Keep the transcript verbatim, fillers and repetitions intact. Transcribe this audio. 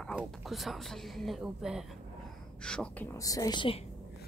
Out because that was a little bit shocking, I'd say.